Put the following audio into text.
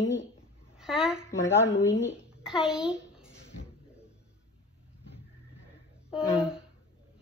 Ha? Mani ka'an nuu ini. Kai.